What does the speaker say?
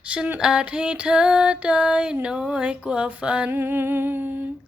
ฉันอาจให้เธอได้น้อยกว่าฝัน